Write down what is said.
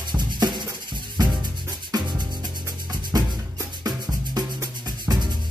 (no speech)